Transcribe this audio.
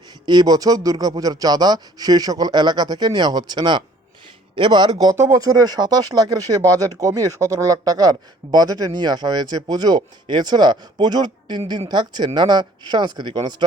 এই বছর দুর্গাপূজার চাঁদা সেই সকল এলাকা থেকে নেওয়া হচ্ছে না। এবার গত বছরের 27 লাখের সে বাজেট কমিয়ে 17 লাখ টাকার বাজেটে নিয়ে আসা হয়েছে পুজো। এছাড়া পুজোর 3 দিন থাকছে নানা সাংস্কৃতিক অনুষ্ঠান।